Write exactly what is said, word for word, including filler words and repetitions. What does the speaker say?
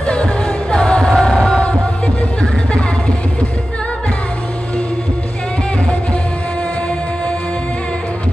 ずっとすぐそばにすぐそばにいてね。